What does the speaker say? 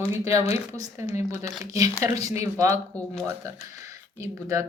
Повітря випустимо, і буде такий ручний вакууматор. І буде.